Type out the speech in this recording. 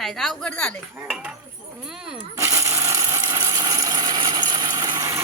अवघड झालंय.